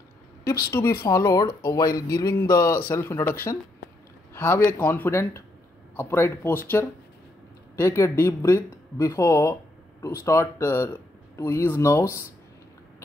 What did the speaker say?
Tips to be followed while giving the self-introduction. Have a confident, upright posture. Take a deep breath before to start to ease nerves.